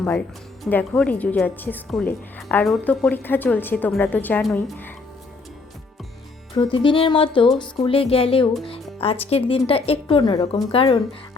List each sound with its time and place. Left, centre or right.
0.6 s a woman's voice: centre
6.5 s speech: centre